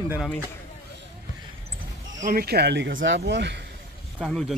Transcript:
Minden, ami kell igazából. Talán úgy.